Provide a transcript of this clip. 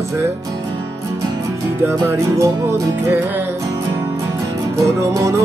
日だまりを抜け子供の。